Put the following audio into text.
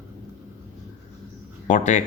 Protect.